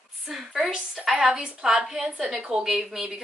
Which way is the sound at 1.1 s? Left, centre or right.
Right.